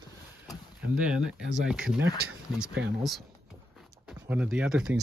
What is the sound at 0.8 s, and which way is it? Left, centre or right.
Speech, centre.